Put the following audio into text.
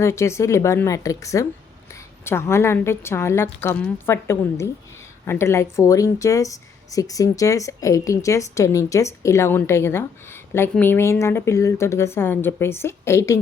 వచ్చేసి లిబాన్ మ్యాట్రిక్స్. చాలా అంటే చాలా కంఫర్ట్గా ఉంది. అంటే like 4 inches, 6 inches, 8 inches, 10 inches ఇలా ఉంటాయి కదా. లైక్ మేమేందంటే పిల్లలతో కదా అని చెప్పేసి 8.